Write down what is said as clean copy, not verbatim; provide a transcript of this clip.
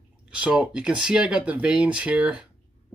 So you can see I got the veins here.